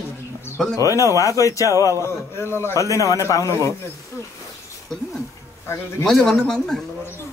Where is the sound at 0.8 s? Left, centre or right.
Left.